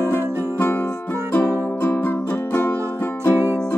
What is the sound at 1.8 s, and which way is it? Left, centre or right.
Music, left.